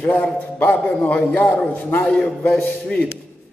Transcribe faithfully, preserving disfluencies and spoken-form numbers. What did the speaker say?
Жертв Бабиного Яру знає весь світ.